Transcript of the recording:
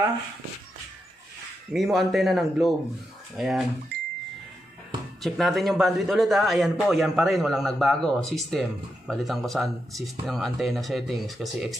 MIMO antenna ng Globe. Ayan. Check natin yung bandwidth ulit ha. Ayan po, yan pa rin, walang nagbago. System. Palitan ko sa system ng antenna settings kasi.